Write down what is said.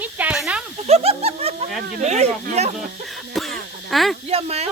ใจน้ แอนกินไม่ได้หรอกนมสด อ่ะ เยี่ยมไหม